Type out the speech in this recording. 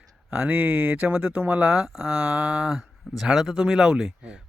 आणि याच्यामध्ये तुम्हाला झाडं तर तुम्ही लावले. हो.